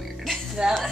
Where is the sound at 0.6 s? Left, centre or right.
Centre.